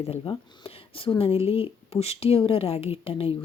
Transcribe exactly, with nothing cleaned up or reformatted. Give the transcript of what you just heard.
ಇದಲ್ವಾ? So ನಾನಿಲ್ಲಿ ಪುಷ್ಟಿಯವರ ರಾಗಿ ಹಿಟ್ಟನ್ನು use.